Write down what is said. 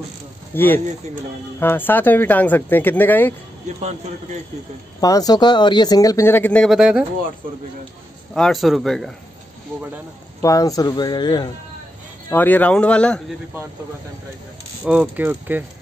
ये सिंगल वाली। हाँ, साथ में भी टांग सकते हैं। कितने का एक? ये 500 रुपये का एक पीस है। 500 का। और ये सिंगल पिंजरा कितने का बताया था? वो 800 रुपये का। 800 रुपये का। वो बड़ा ना 500 रुपये का ये है। और ये राउंड वाला? ये भी 500 का सेम प्राइस है। Okay okay.